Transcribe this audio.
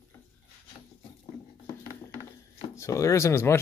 So there isn't as much